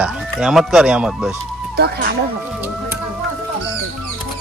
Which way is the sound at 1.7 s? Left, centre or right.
Right.